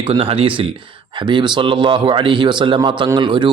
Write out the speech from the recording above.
ഹദീസിൽ ഹബീബ് സല്ലല്ലാഹു അലൈഹി വസല്ലമ തങ്ങൾ ഒരു